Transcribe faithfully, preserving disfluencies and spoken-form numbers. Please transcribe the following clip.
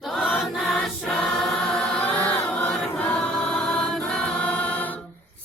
То наша органа.